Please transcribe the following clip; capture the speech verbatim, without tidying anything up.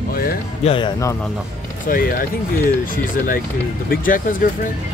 Oh yeah? Yeah, yeah, no, no, no. So yeah, I think uh, she's uh, like uh, the Big Jackal's girlfriend.